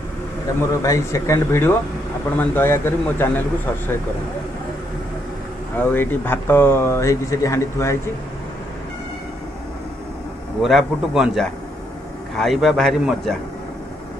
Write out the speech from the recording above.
ଏଇଟା ମୋର ଭାଇ ସେକେଣ୍ଡ ଭିଡ଼ିଓ। ଆପଣମାନେ ଦୟାକରି ମୋ ଚ୍ୟାନେଲକୁ ସବସ୍କ୍ରାଇବ୍ କରନ୍ତୁ। ଆଉ ଏଇଠି ଭାତ ହେଇକି ସେଠି ହାଣ୍ଡି ଥୁଆ ହେଇଛି। କୋରାପୁଟ ଗଞ୍ଜା ଖାଇବା ଭାରି ମଜା।